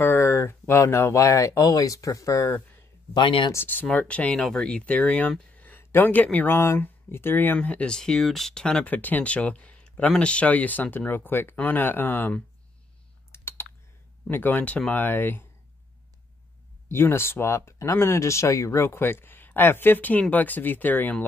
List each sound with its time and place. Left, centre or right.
0.0 s speech: left
3.2 s speech: left
3.5 s speech: left
13.3 s typing: left
14.3 s speech: left
16.9 s speech: left
18.9 s speech: left